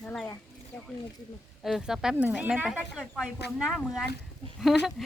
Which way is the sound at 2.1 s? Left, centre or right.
Centre.